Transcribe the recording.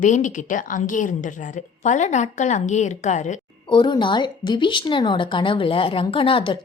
வேண்டிக்கிட்டு அங்கேயே இருந்துடுறாரு. பல நாட்கள் அங்கேயே இருக்காரு. ஒரு நாள் விபீஷணனோட கனவுல ரங்கநாதர்